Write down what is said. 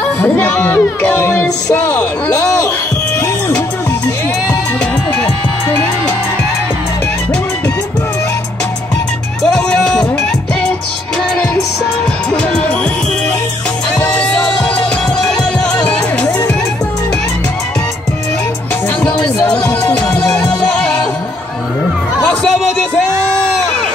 Now I'm going solo. 뭐라고요? Bitch, 나는 solo. I'm going solo, lo, lo, lo, lo, lo. I'm going solo, lo, lo, lo, lo, lo. 박수 한번 주세요.